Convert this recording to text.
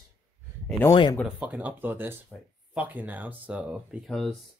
I know I am gonna fucking upload this right fucking now, so, because.